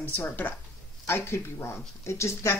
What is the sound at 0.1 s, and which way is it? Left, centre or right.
Speech, left.